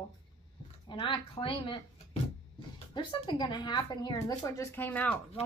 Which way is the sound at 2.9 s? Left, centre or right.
Centre.